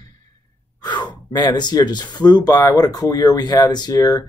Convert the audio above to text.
Whew, man, this year just flew by. What a cool year we had this year.